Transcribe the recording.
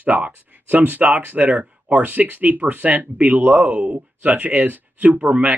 Stocks. Some stocks that are 60% below, such as Super